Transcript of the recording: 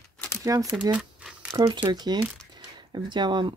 Wzięłam sobie kolczyki. Widziałam